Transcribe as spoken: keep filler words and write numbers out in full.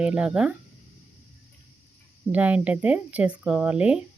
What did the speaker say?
ఇలాగా జాయింట్ అయితే చేసుకోవాలి.